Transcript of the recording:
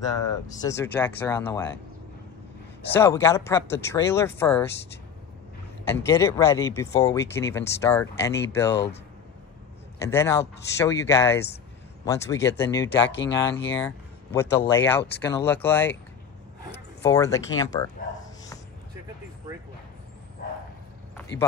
The scissor jacks are on the way. So we got to prep the trailer first and get it ready before we can even start any build. And then I'll show you guys, once we get the new decking on here, what the layout's going to look like for the camper. Check out these brake lines. You bought